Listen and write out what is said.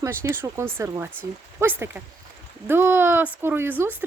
Смачнішу консервацію. Ось таке. До скорої зустрічі.